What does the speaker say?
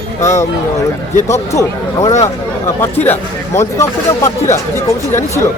যে তথ্য আমরা প্রার্থীরা মঞ্চ তরফ থেকে প্রার্থীরা যে কমিশন জানিয়েছিল।